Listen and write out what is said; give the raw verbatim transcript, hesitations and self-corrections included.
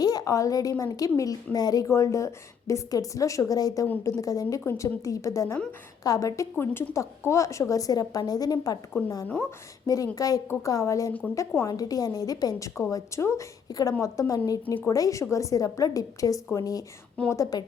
Already మనకి milk Marie Gold బిస్కెట్స్లో sugar అయితే ఉంటుంది కదండి, కొంచెం తీపిదనం కాబట్టి కొంచెం తక్కువ షుగర్ సిరప్ అనేది నేను పట్టుకున్నాను. మీరు ఇంకా ఎక్కువ కావాలి అనుకుంటే క్వాంటిటీ అనేది పెంచుకోవచ్చు. ఇక్కడ మొత్తం అన్నిటిని కూడా ఈ షుగర్ సిరప్లో డిప్ చేసుకొని మూత పెట్టి.